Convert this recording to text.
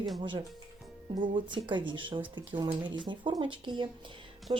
Може, було цікавіше. Ось такі у мене різні формочки є. Тож